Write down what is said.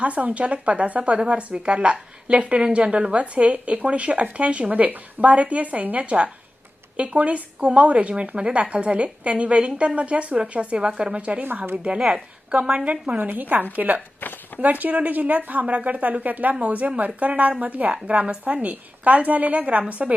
महासंचालक पदाचा पदभार स्वीकारला. लेफ्टनंट जनरल वत्स हे 1988 मध्ये भारतीय सैन्याच्या 19 कुमाऊ रेजिमेंटमध्ये दाखल झाले. त्यांनी वेलिंग्टनमधल्या सुरक्षा सेवा कर्मचारी महाविद्यालयात कमांडंट म्हणूनही काम केलं. गडचिरोली जिल्ह्यात भामरागड तालुक्यातल्या मौजे मरकरणारमधल्या ग्रामस्थांनी काल झालेल्या ग्रामसभेत.